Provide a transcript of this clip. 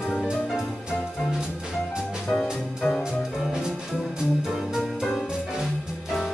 (no speech)